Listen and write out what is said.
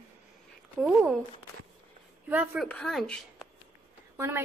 Ooh, you have fruit punch. One of my